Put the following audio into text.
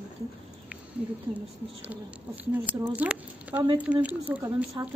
Нигоҳ кунед, остинаш чӣ хеле, остинаш дароза ва метавонем, ки мисол кадом сатр.